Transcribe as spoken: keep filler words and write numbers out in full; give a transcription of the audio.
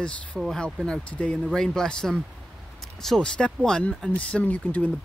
For helping out today in the rain, bless them. So step one, and this is something you can do in the